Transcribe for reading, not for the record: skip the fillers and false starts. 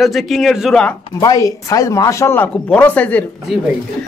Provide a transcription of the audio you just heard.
হচ্ছে কিং এর জোড়া ভাই, সাইজ মাশাআল্লাহ খুব বড় সাইজের। জি ভাই।